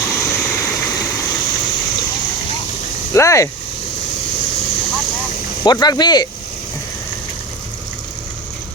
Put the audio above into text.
เลย ปลดฟังพี่